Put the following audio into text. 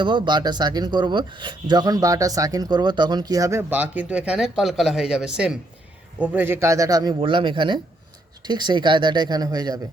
বাটা সাকিন করব। যখন বাটা সাকিন করব তখন কি হবে, বা কিন্তু এখানে কলকলা হয়ে যাবে। সেম উপরে যে কায়দাটা আমি বললাম এখানে, ঠিক সেই কায়দাটা এখানে হয়ে যাবে।